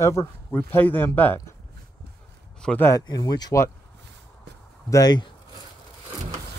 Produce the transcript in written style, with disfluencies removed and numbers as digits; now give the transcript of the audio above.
Ever repay them back for that in which what they.